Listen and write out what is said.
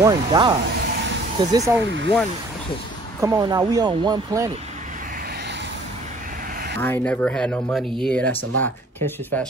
One God. Because it's only one. Come on now, we on one planet. I ain't never had no money. Yeah, that's a lie. Catch this fat.